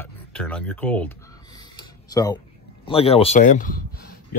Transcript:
Turn on your cold. So, like I was saying, you